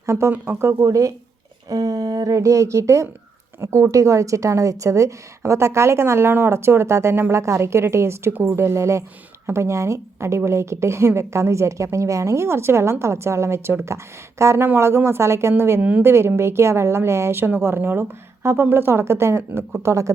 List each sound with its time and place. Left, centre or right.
0.0 s a woman's voice: right
2.3 s a woman's voice: right
15.8 s a woman's voice: right
16.0 s a woman's voice: right